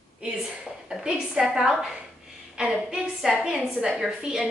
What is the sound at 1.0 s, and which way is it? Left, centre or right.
A woman's voice, centre.